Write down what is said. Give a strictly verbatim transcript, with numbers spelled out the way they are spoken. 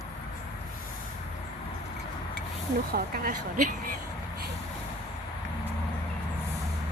หนูขอกล้าเขาด้วย